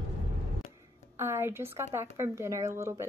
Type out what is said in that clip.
I just got back from dinner a little bit